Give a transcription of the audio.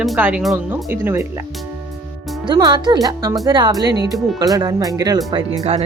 കാര്യങ്ങളൊന്നും ഇതിന് വരില്ല. അത് മാത്രമല്ല, നമുക്ക് രാവിലെ എണീറ്റ് പൂക്കളിടാൻ ഭയങ്കര എളുപ്പമായിരിക്കും. കാരണം